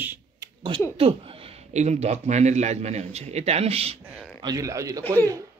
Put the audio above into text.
कस्तो एकदम धक मानेर लाज माने हुन्छ। यता आउनुहोस् हजुरलाई, हजुरलाई कसले।